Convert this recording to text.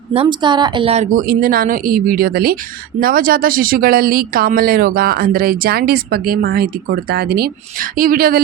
ನಮಸ್ಕಾರ ಎಲ್ಲರಿಗೂ. ಇಂದು ನಾನು ಈ ವಿಡಿಯೋದಲ್ಲಿ ನವಜಾತ ಶಿಶುಗಳಲ್ಲಿ ಕಾಮಾಲೆ ರೋಗ ಅಂದರೆ ಜಾಂಡೀಸ್ ಬಗ್ಗೆ ಮಾಹಿತಿ ಕೊಡ್ತಾ ಇದ್ದೀನಿ. ಈ ವಿಡಿಯೋದಲ್ಲಿ.